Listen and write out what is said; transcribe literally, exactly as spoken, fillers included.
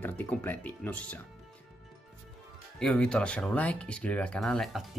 Tratti completi non si sa. Io vi invito a lasciare un like, iscrivervi al canale, attivare.